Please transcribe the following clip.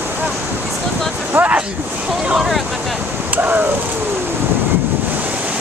These flip-flops are cold water up my butt.